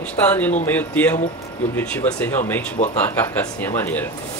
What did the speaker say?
Está ali no meio termo e o objetivo vai ser realmente botar uma carcassinha maneira.